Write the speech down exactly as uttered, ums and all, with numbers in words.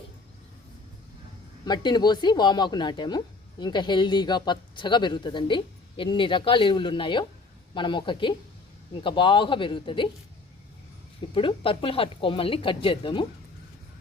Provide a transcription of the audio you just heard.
మట్టిని పోసి వామాకు నాటాము. ఇంకా హెల్దీగా పచ్చగా పెరుగుతుందండి. ఎన్ని రకాల ఎరువులు ఉన్నాయో మన మొక్కకి, ఇంకా బాగా పెరుగుతుంది. ఇప్పుడు పర్పుల్ హార్ట్ కొమ్మల్ని కట్ చేద్దాము.